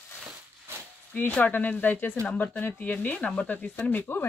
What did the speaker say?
Screen shot అనేది దయచేసి నంబర్తోనే తీయండి, నంబర్తో తీస్తేనే మీకు.